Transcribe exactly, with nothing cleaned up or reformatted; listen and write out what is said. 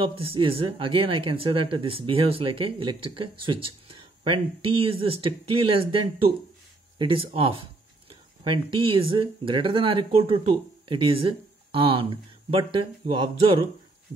Of this is, again I can say that this behaves like a electric switch. When T is strictly less than two, it is off. When T is greater than or equal to two, it is on. But you observe.